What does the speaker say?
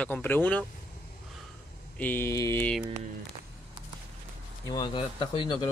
Ya compré uno. Y bueno, está jodiendo, creo.